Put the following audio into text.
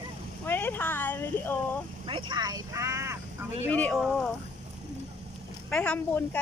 ไม่ได้ถ่ายวิดีโอ ไม่ถ่ายภาพเอา วิดีโอ ไปทำบุญกัน